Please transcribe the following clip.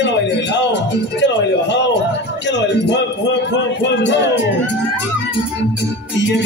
Que lo baile de lado, que lo baile bajado, que lo baile. Y.